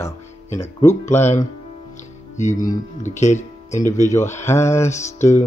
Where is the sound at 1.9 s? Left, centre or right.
Left.